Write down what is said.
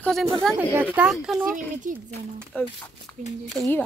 Cosa importante è che attaccano. Si mimetizzano. Quindi. Viva.